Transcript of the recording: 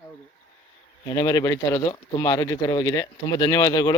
ಹೌದು. ಎಳೆಮರಿ ಬೆಳೀತಾ ಇರೋದು ತುಂಬ ಆರೋಗ್ಯಕರವಾಗಿದೆ. ತುಂಬ ಧನ್ಯವಾದಗಳು.